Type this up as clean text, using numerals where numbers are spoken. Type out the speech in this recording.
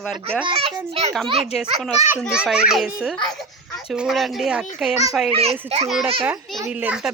వర్గ కంప్లీట్ చేసుకొని వస్తుంది 5 డేస్. చూడండి, అక్కయ్యని 5 డేస్ చూడక వీళ్ళు ఎంత.